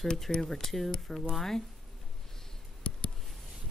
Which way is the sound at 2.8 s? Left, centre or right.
Left.